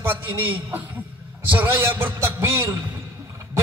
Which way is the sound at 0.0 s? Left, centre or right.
Right.